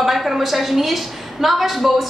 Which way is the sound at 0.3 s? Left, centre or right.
Centre.